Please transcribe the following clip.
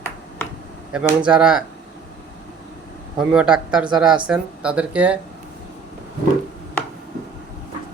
এবং যারা homeo doctor যারা আছেন তাদেরকে।